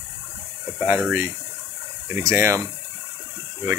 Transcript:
A battery, an exam, like.